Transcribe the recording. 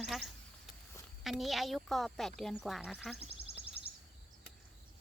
นะคะ อันนี้อายุกอ8 เดือนกว่านะคะ